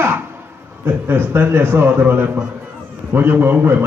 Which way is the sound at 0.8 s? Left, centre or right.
Right.